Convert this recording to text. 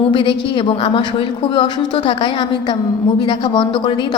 Movie দেখি এবং আমার শরীর খুবই অসুস্থ থাকায় আমি মুভি দেখা বন্ধ করে দিই।